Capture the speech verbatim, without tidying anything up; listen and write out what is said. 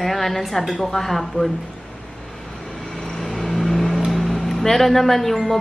Kaya nga nang sabi ko kahapon, meron naman yung